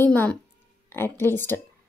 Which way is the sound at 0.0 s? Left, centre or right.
Left.